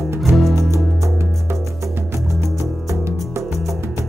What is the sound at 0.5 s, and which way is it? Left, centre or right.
Music, right.